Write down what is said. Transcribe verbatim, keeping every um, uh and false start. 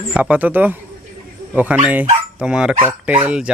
আপাতত ওখানে তোমার ককটেল।